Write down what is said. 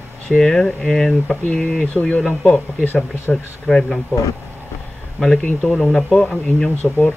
Share, and pakisuyo lang po, paki-subscribe lang po. Malaking tulong na po ang inyong support.